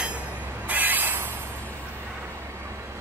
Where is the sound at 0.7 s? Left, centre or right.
Right.